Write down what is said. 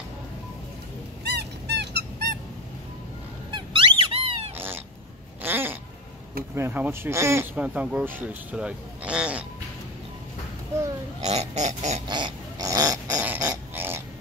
Luke, man, how much do you think you spent on groceries today?